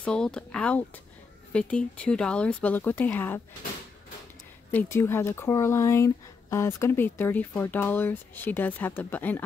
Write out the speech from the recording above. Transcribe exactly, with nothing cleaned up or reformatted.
Sold out, fifty-two dollars, but look what they have. They do have the Coraline. Uh, it's going to be thirty-four dollars. She does have the button.